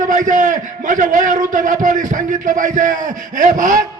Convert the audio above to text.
पाहिजे, माझ्या वयोवृद्ध बापाने सांगितलं पाहिजे, हे बघ.